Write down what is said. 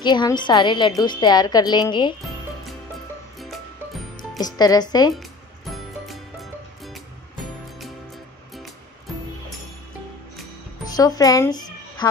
कि हम सारे लड्डू तैयार कर लेंगे इस तरह से। So friends,